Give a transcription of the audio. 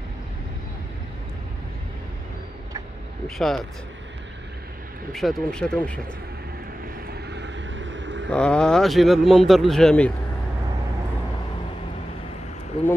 مشات مشات ومشات ومشات. جينا للمنظر الجميل.